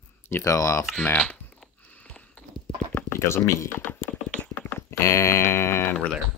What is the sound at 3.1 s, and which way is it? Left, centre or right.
Speech, left.